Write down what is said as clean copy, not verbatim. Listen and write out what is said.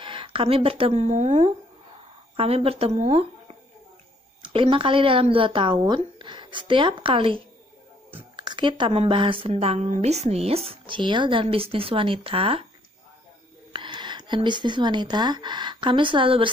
Kami bertemu 5 kali dalam 2 tahun. Setiap kali kita membahas tentang bisnis kecil dan bisnis wanita, kami selalu.